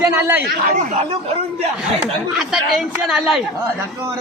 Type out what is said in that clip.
आलाय. गाडी चालू करून द्या. आता टेन्शन आलाय.